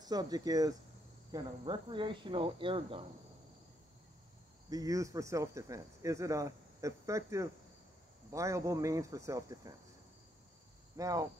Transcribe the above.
Subject is, can a recreational airgun be used for self-defense? Is it an effective, viable means for self-defense? Now,